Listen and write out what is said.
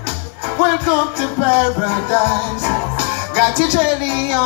Welcome to paradise. Got your jelly on.